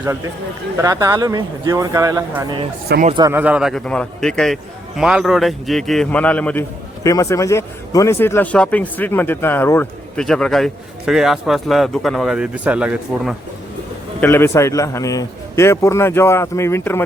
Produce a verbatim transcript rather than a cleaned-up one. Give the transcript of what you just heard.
चालते. तर आता आलो मी जेवण करायला आणि समोरचा नजारा दाखवतो तुम्हाला. हे काही माल रोड आहे, जे की मनालीमध्ये फेमस आहे. म्हणजे दोन्ही साईडला शॉपिंग स्ट्रीट म्हणतात ना रोड, त्याच्या प्रकारे सगळे आसपासला दुकानं बघा ते दिसायला लागलेत पूर्ण इकडल्या बी साईडला. आणि हे पूर्ण जेव्हा तुम्ही विंटरमध्ये.